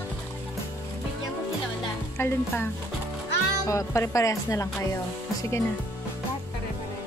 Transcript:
Bigyan ko si Lola. Alin pa? O, pare-parehas na lang kayo. O, sige na. Lahat pare-pareho.